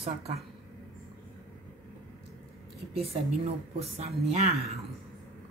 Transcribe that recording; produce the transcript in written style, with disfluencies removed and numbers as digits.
Saka epesa bino posa miau.